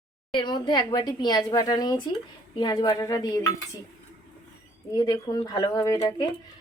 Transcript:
এর মধ্যে এক বাটি পেঁয়াজ বাটা নিয়েছি, পেঁয়াজ বাটাটা দিয়ে দিচ্ছি। দিয়ে দেখুন ভালোভাবে এটাকে